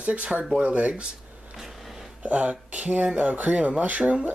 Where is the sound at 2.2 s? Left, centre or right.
Right.